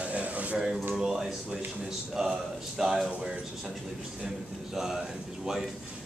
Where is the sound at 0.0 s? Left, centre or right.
Right.